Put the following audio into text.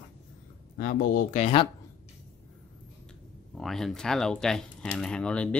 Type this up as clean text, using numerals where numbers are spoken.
Nó bu ok hết, ngoại hình khá là ok. Hàng này hàng Olympic.